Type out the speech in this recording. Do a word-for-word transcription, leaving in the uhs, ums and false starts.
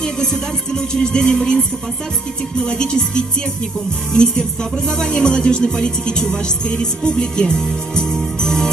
Государственного учреждения Мариинско-Посадский технологический техникум Министерства образования и молодежной политики Чувашской Республики.